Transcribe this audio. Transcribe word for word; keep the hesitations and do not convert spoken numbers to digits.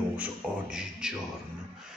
Oggigiorno.